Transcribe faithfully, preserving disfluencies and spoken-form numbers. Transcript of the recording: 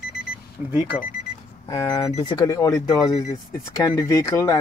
vehicle. And basically all it does is it's, it scans the vehicle. And